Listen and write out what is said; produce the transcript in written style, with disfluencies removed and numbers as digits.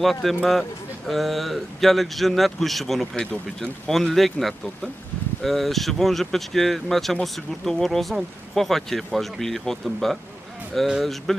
Welatê me gelek ji net ku şivano peyda bikin, hon lêk netotin. Şivan ji piçkê me çema sigorta we razan xwe xwe keyfxweş bî hatin be. Ji bilî.